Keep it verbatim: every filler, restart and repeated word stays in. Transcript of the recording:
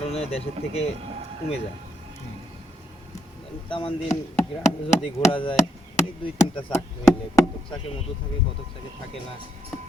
কারণে দেশের থেকে কমে যায়। তামান দিন গ্রামে যদি ঘোরা যায়, এই দুই তিনটা চাক মিলে, কতক চাকে মধু থাকে, কতক চাকে থাকে না।